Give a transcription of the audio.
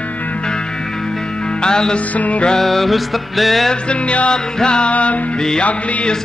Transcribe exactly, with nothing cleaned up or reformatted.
Alison Grouse that lives in yon tower, the ugliest.